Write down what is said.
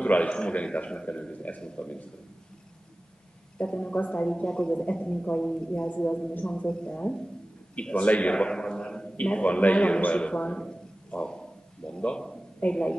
Kulturális homogenitás meg kell őrizni, ezt mondta a miniszter. Tehát önök azt állítják, hogy az etnikai jelző az nem is hangzott el. Itt van leírva, itt van leírva előttünk a mondat. Egy.